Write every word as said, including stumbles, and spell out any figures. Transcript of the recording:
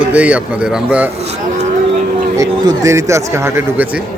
দেই আপনাদের। আমরা একটু দেরিতে আজকে হাটে ঢুকেছি।